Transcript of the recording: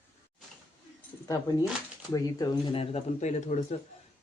आता आपण ही भजी तळून घेणार आहोत. आपण पहिलं थोडंसं.